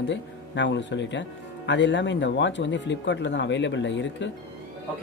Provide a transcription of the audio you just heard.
வந்து நான் உங்களுக்கு சொல்லிட்டேன். அது எல்லாமே இந்த வாட்ச் வந்து ஃப்ளிப்கார்ட்டில் தான் அவைலபிளில் இருக்குது. ஓகே.